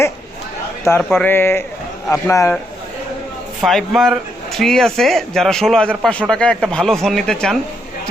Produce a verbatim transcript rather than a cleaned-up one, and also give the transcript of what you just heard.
তারপরে আপনার five mark three আছে, যারা ষোলো হাজার পাঁচশো টাকা একটা ভালো ফোন নিতে চান।